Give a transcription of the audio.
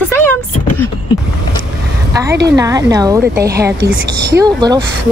To Sam's. I did not know that they had these cute little